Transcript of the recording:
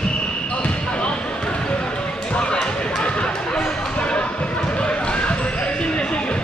谢谢谢谢。